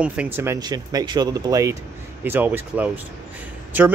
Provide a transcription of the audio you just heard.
One thing to mention, make sure that the blade is always closed. To